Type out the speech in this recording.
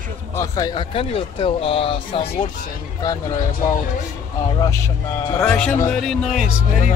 Hi, can you tell some words in camera about Russian? Russian very nice, very.